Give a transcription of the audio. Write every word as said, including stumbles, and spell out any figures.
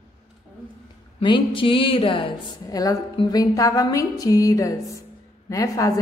Mentiras. Ela inventava mentiras, né? Fazendo